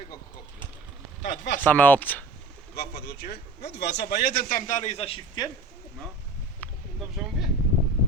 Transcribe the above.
Tak, dwa. Same obce. Dwa w kwadrocie? No dwa, zobacz, jeden tam dalej za siwkiem. No. Dobrze mówię?